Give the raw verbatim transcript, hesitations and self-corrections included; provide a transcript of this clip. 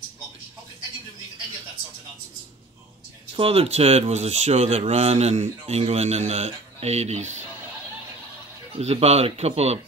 Rubbish. How can anybody believe any of that sort of nonsense? Father Ted was a show that ran in England in the eighties. It was about a couple of